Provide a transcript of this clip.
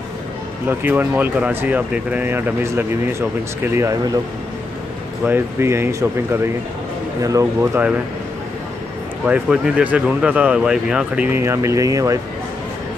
Lucky one mall Karachi आप देख रहे हैं, यहाँ डमीज़ लगी हुई हैं, शॉपिंग्स के लिए आए हुए लोग। वाइफ भी यहीं शॉपिंग कर रही है, यहाँ लोग बहुत आए हुए हैं। वाइफ को इतनी देर से ढूंढ रहा था, वाइफ यहाँ खड़ी हुई, यहाँ मिल गई है वाइफ।